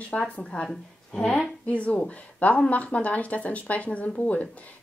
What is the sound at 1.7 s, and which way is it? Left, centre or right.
A woman's voice, left.